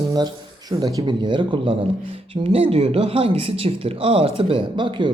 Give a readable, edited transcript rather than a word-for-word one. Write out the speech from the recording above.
Şuradaki bilgileri kullanalım. Şimdi ne diyordu? Hangisi çifttir? A artı B. Bakıyoruz.